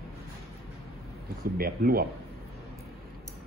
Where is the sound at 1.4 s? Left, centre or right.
Right.